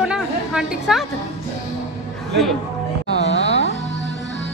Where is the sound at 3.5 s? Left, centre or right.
Left.